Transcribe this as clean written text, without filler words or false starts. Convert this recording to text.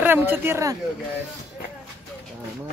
Mucha tierra.